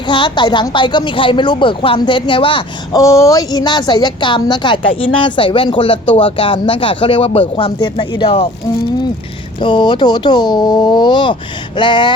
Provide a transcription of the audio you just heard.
คะไต่ถังไปก็มีใครไม่รู้เบิกความเท็จไงว่า โอ้ยอีหน้าศัลยกรรมนะคะกับอีหน้าใส่แว่นคนละตัวกันนะคะเขาเรียกว่าเบิกความเท็จนะอีดอก โถโถโถ และ